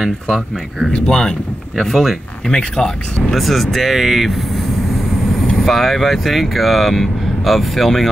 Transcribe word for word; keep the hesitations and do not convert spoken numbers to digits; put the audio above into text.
Clockmaker. He's blind. Yeah, fully. He makes clocks. This is day five, I think, um, of filming.